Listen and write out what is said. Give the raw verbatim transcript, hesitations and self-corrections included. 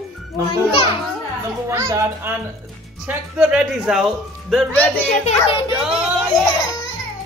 Number one, number one dad, and check the Reddies out. The Reddies. Oh, yeah.